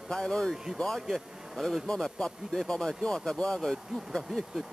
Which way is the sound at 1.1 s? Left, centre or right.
Centre.